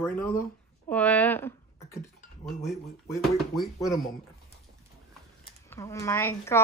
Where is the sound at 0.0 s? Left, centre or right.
Centre.